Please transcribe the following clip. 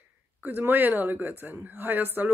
Gudde Moien alleguerten, hei ass da lo.